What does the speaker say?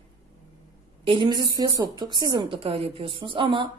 Elimizi suya soktuk. Siz de mutlaka öyle yapıyorsunuz ama